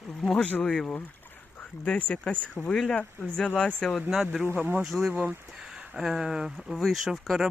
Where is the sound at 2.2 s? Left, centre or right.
Left.